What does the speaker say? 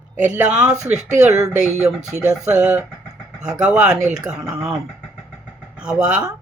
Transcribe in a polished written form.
എല്ലാ സൃഷ്ടികളുടെയും ശിരസ് ഭഗവാനിൽ കാണാം. അവ